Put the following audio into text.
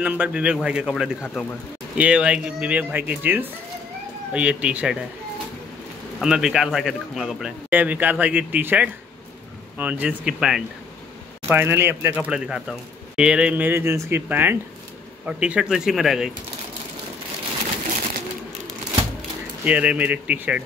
Number विवेक भाई के कपड़े दिखाता हूँ मैं। ये भाई विवेक भाई की जीन्स और ये टी शर्ट है। अब मैं विकास भाई के दिखाऊंगा कपड़े। ये विकास भाई की टी शर्ट और जीन्स की पैंट। फाइनली अपने कपड़े दिखाता हूँ। ये रही मेरी जीन्स की पैंट और टी शर्ट तो इसी में रह गई। ये रही मेरी टी शर्ट।